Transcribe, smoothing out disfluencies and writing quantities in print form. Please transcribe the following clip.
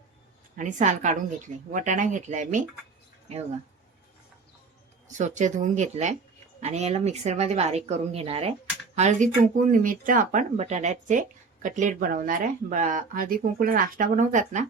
आणि साल काढून घेतले. वाटाणा घेतलाय मी, हे बघा, स्वच्छ धुवून घेतलाय आणि याला मिक्सरमध्ये बारीक करून घेणार आहे. हळदी कुंकू निमित्त आपण बटाट्याचे कटलेट बनवणार आहे. हळदी कुंकूला नाश्ता बनवतात ना.